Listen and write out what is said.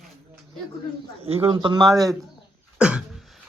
इकडून पण माळे आहेत.